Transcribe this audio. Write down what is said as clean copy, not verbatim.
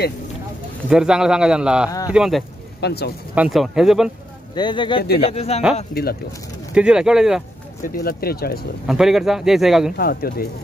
जर चांगलं सांगा त्यांना. किती म्हणताय? 55. 55. ह्याचं पण? ते दिला. हा? दिला तो. ते दिला. केवढा दिला? ते दिला 43 वर. आणि पलीकडचा द्यायचा आहे का अजून? हा, तो दे.